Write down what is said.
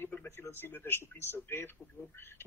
Libër me financimet e shtëpisë së vet, ku.